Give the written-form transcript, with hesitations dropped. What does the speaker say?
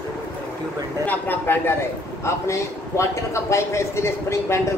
अपना बेंडर है, आपने क्वार्टर का पाइप है, इसके लिए स्प्रिंग बेंडर।